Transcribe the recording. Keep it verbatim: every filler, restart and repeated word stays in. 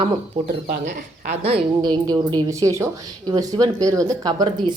நாமம் போட்டிருப்பாங்க. அதுதான் இவங்க இங்கே அவருடைய விசேஷம். இவர் சிவன் பேர் வந்து கபர்தீஸ்.